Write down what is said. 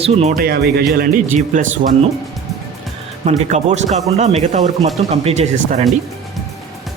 150 గజాలండి, G+1. మనకి cupboards కాకుండా మిగతా వర్క్ మొత్తం కంప్లీట్ చేసి ఇస్తారండి.